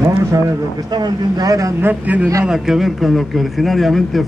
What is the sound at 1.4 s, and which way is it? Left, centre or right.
Speech, right.